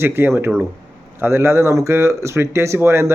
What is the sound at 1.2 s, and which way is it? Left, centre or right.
Speech, right.